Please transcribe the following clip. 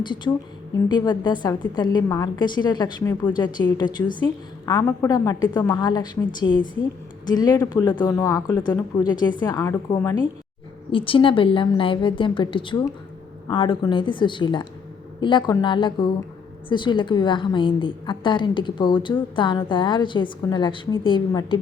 పెంచుచు ఇంటి వద్ద సవతితల్లి మార్గశిర లక్ష్మీపూజ చేయుట చూసి ఆమె కూడా మట్టితో మహాలక్ష్మిని చేసి జిల్లేడు పూలతోనూ ఆకులతోనూ పూజ చేసి ఆడుకోమని ఇచ్చిన బెల్లం నైవేద్యం పెట్టుచు ఆడుకునేది సుశీల. ఇలా కొన్నాళ్లకు సుశీలకు వివాహమైంది. అత్తారింటికి పోవుచు తాను తయారు చేసుకున్న లక్ష్మీదేవి మట్టి.